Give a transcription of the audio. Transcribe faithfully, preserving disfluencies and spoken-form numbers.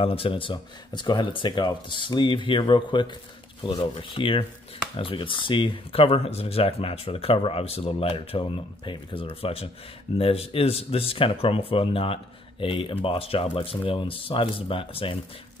Violence in it. So let's go ahead, let's take off the sleeve here real quick. Let's pull it over here. As we can see, cover is an exact match for the cover. Obviously a little lighter tone on the paint because of the reflection. And this is this is kind of chromofoil, not a embossed job like some of the other ones. Side is the same.